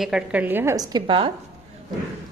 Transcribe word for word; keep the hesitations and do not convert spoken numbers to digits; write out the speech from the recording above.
ये कट कर लिया है। उसके बाद।